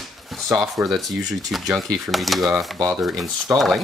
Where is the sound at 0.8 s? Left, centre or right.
Centre.